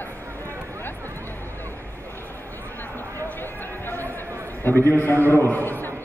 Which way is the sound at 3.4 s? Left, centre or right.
Left.